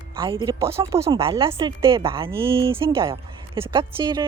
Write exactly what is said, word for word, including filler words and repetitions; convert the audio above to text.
아이들이 뽀송뽀송 말랐을 때 많이 생겨요. 그래서 깍지를